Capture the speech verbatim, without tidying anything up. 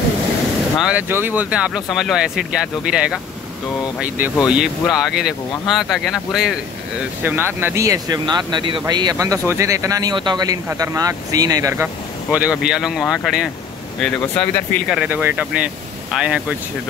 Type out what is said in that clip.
हाँ मतलब जो भी बोलते हैं आप लोग समझ लो, एसिड क्या जो भी रहेगा। तो भाई देखो ये पूरा आगे देखो वहाँ तक है ना पूरा, ये शिवनाथ नदी है, शिवनाथ नदी। तो भाई अपन तो सोचे थे इतना नहीं होता होगा, लेकिन खतरनाक सीन है इधर का। वो देखो भैया लोग वहाँ खड़े हैं, ये देखो सब इधर फील कर रहे थे। देखो ये अपने आए हैं कुछ।